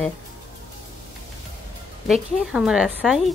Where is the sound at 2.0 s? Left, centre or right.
Centre.